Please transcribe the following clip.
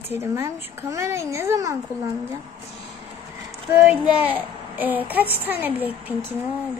Bitirdim. Ben şu kamerayı ne zaman kullanacağım? Böyle kaç tane Blackpink'in var?